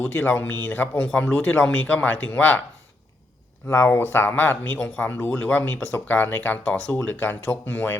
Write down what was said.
ที่เรามีนะครับ องค์ความรู้ที่เรามีก็หมายถึงว่า เราสามารถมีองค์ความรู้หรือว่ามีประสบการณ์ในการต่อสู้หรือการชกมวย